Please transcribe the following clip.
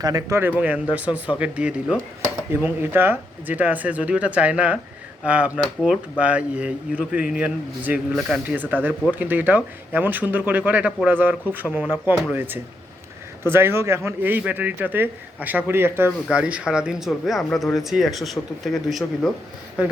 Connector এবং Anderson socket দিয়ে দিল। এবং এটা যেটা আছে, যদিও এটা চায়না আপনার পোর্ট বা ইউরোপীয় ইউনিয়ন যেগুলো কান্ট্রি আছে তাদের পোর্ট, কিন্তু এটাও এমন সুন্দর করে করে এটা পোড়া যাওয়ার খুব সম্ভাবনা কম রয়েছে। তো যাই হোক, এখন এই ব্যাটারিটাতে আশা করি একটা গাড়ি সারাদিন চলবে। আমরা ধরেছি 170 থেকে 200 কিলো।